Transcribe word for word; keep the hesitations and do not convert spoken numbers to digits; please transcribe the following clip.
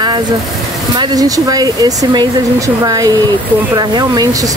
Mas a gente vai, esse mês a gente vai comprar realmente.